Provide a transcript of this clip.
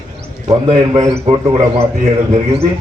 185 కోట్లు కూడా మాఫీ చేయడం జరిగింది.